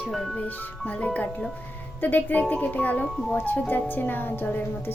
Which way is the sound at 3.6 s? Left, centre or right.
Left.